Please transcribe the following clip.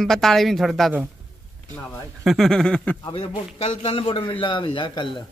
पता भी नहीं छोड़ता तो। ना भाई। अभी तो कल तन बोर्ड मिल जाए कल।